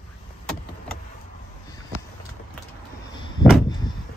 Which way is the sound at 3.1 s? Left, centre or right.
Centre.